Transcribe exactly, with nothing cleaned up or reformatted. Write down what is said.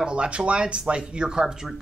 Electrolytes, like your carbs